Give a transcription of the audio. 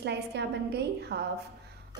Slice क्या बन गई, हाफ।